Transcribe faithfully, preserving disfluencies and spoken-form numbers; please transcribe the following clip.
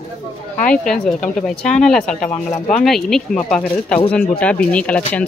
Hi friends, welcome to my channel. அசால்ட்டாக வாங்கலாம் வாங்க. இன்றைக்கி நம்ம பார்க்குறது தௌசண்ட் புட்டா பின்னி கலெக்ஷன்ஸ்.